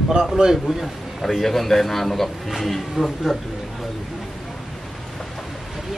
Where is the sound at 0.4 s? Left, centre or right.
Right.